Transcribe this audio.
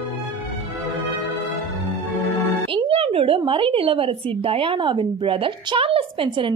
இங்கிலாண்டோட மறைந்த இளவரசி டயானாவின் brother Charles ஸ்பென்சரின்